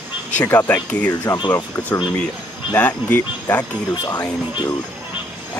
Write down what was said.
Check out that gator, John Ferlito for Conservative Media. That gator's eyeing me, dude.